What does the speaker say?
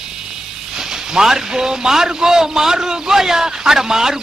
Marco Marco மாறுகோயா, அட மாறு.